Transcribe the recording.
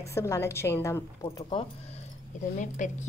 ஃப்ளெக்சிபிளான chain தான் போட்டிருக்கோம். இதுவுமே பெரிய.